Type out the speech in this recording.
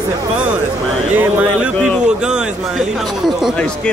And funds, man. Yeah, man. Little people with guns, man. You know what's going on. Hey, skinny.